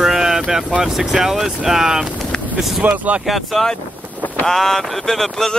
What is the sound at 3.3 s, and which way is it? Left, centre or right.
Speech, centre.